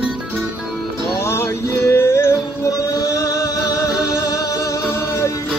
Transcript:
Ai, eu, ai.